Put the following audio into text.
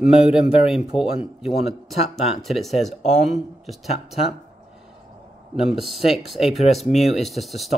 Modem, very important. You want to tap that until it says on. Just tap, tap. Number 6, APRS mute is just to stop.